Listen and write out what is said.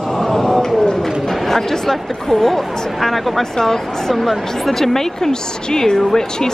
I've just left the court and I got myself some lunch. It's the Jamaican stew, which he